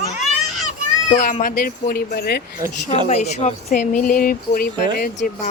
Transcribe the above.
তো আমাদের পরিবারের সবাই, সব ফ্যামিলির পরিবারের যে।